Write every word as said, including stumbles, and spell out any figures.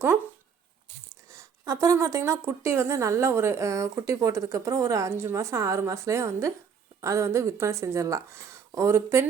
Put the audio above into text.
அப்புறம் பார்த்திங்கன்னா குட்டி வந்து நல்ல ஒரு குட்டி போட்டதுக்கப்புறம் ஒரு அஞ்சு மாதம் ஆறு மாதத்துலேயே வந்து அதை வந்து விற்பனை செஞ்சிடலாம். ஒரு பெண்.